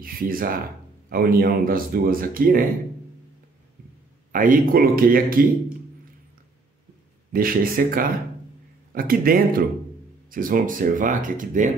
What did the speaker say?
E fiz a união das duas aqui, né? Aí coloquei aqui, deixei secar. Aqui dentro, vocês vão observar que aqui dentro